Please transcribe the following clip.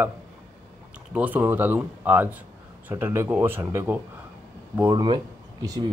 दोस्तों मैं बता दूं, आज सैटरडे को और संडे को बोर्ड में किसी भी।